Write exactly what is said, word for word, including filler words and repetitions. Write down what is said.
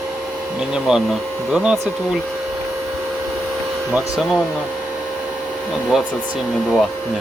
Мінімально дванадцять вольт, максимально, ну, двадцять сім і два. Ні.